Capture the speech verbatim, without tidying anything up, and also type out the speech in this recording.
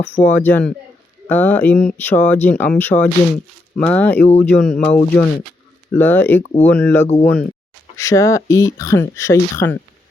அஃப்வாஜன். அ இம் ஷாஜின் அம்ஷாஜின். ம யூஜுன் மௌஜுன். ல இக் வுன் லக்வுன். ஷ இ ஹன் ஷைஹன்.